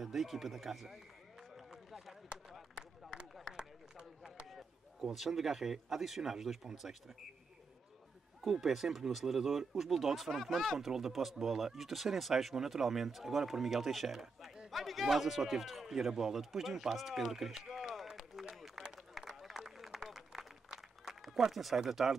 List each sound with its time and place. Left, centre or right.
0.0 s speech: centre
1.7 s a sound: centre
3.5 s run: centre
5.1 s speech: centre
8.4 s speech: centre
18.0 s run: centre
21.4 s speech: centre